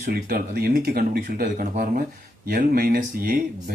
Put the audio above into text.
சொல்லிட்டால், அது எண்ணிக்கை கண்டுபிடிக்க சொல்லிட்டு அதுக்கான formula L minus A.